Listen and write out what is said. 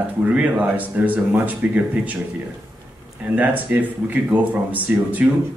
We realized there's a much bigger picture here. And that's if we could go from CO2